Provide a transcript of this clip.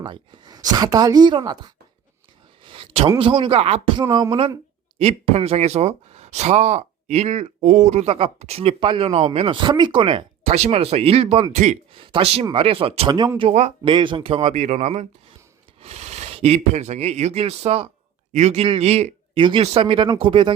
사달이 일어나다. 정성훈이가 앞으로 나오면은 이 편성에서 4, 1, 5로다가 줄이 빨려 나오면은 3위권에 다시 말해서 1번 뒤, 다시 말해서 전영조와 내선 경합이 일어나면 이 편성이 614, 612, 613이라는 고배당.